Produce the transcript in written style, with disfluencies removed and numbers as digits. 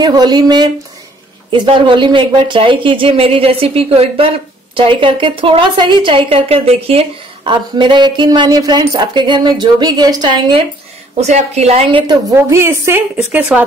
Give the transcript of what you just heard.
होली में, इस बार होली में एक बार ट्राई कीजिए मेरी रेसिपी को, एक बार ट्राई करके, थोड़ा सा ही ट्राई करके देखिए। आप मेरा यकीन मानिए फ्रेंड्स, आपके घर में जो भी गेस्ट आएंगे उसे आप खिलाएंगे तो वो भी इसके स्वाद।